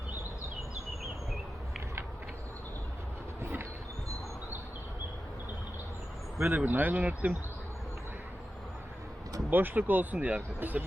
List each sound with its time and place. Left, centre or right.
3.4 s train: right
6.4 s speech: right
9.5 s speech: right